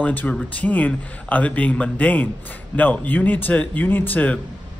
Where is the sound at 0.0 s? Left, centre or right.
Centre.